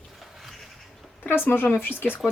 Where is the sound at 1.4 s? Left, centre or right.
Left.